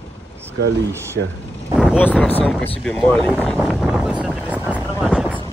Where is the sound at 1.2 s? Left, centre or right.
Right.